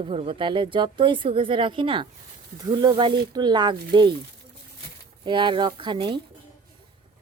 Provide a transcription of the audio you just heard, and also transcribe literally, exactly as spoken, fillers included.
ভরবো। তাহলে যতই সুকেসে রাখি না, ধুলো বালি একটু লাগবেই, এ আর রক্ষা নেই।